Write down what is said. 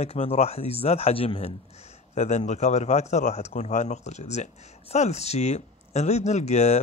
ينحكمن وراح يزداد حجمهن، فإذا recovery factor راح تكون في هاي النقطة. زين، ثالث شيء نريد نلقى.